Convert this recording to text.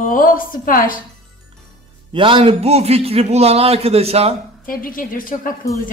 Oh, süper. Yani bu fikri bulan arkadaşa Tebrik ediyoruz. Çok akıllıca.